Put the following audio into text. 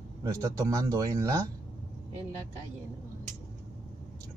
Lo está tomando en la calle, ¿no? Así.